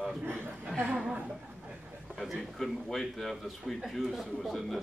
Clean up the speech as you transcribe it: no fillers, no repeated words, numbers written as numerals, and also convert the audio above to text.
Last week. Because he couldn't wait to have the sweet juice that was in this.